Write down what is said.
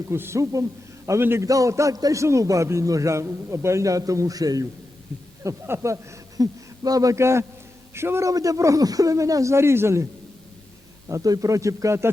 З супом, а він як дав отак, та й сунув бабі ножа багнятому в шию. Баба каже: "Що ви робите, Прокоп, ви мене зарізали?" А той Прокіп каже: "Та